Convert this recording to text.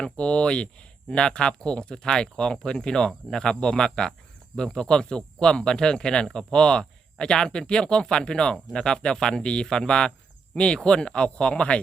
โกยนะครับโค้งสุดท้ายของเพิ่นพี่น้องนะครับบ่มักกะเบิ่งเพื่อความสุขความบันเทิงแค่นั้นก็พออาจารย์เป็นเพียงความฝันพี่น้องนะครับ แต่ฝันดีฝันว่ามีคนเอาของมาให้